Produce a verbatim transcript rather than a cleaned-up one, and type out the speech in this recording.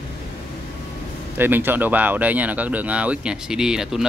Đây mình chọn đầu vào ở đây nha, là các đường a ích này, xê đê là tuner.